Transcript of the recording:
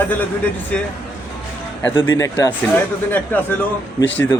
দিলে দুইটা দিছে। এতদিন একটা আছিল। এতদিন একটা ছিল। মিষ্টি।